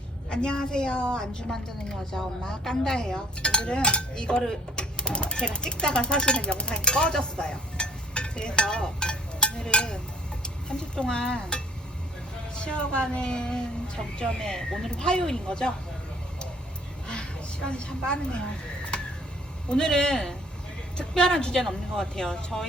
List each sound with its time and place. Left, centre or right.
0.3 s a woman's voice: left
3.4 s a woman's voice: left
9.7 s a sound: left
10.4 s a woman's voice: left
17.7 s a woman's voice: left
19.7 s a woman's voice: left
22.1 s a woman's voice: left